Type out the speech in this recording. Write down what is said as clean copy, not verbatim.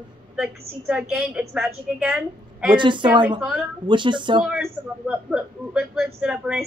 The casita gained its magic again. And which is so photo, which is so lifts it up when they